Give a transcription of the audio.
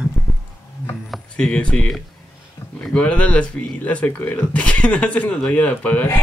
Sigue, sigue. Guarda las pilas, acuérdate que no se nos vayan a apagar.